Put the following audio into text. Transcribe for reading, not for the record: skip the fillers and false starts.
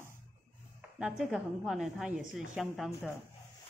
那这个横画呢，它也是相当的。